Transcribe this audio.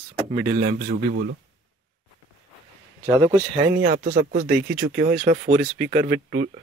Middle lamp जो भी बोलो। ज़्यादा कुछ है नहीं, आप तो सब कुछ देख ही चुके हो। इसमें 4 स्पीकर विद 2।